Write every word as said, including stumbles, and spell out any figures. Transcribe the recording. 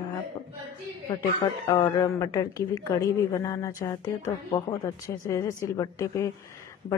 आप फटाफट और मटर की भी कढ़ी भी बनाना चाहते हो तो बहुत अच्छे से जैसे सिलबट्टे पे।